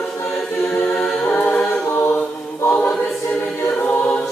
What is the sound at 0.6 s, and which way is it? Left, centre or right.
A capella, centre.